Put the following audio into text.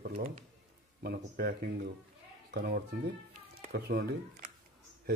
పేపర్లో మనకు ప్యాకింగ్ కనబడుతుంది. ఇక్కడ చూడండి.